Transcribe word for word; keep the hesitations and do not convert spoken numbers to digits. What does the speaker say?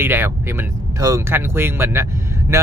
Đi đèo thì mình thường Khanh khuyên mình á nên.